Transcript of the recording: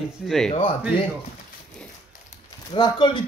Sì. Davanti. Raccogli.